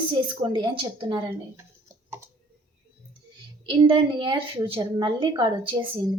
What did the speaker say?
చేసుకోండి అని చెప్తున్నారండి. In the near future మళ్ళీ కార్డు వచ్చేసింది.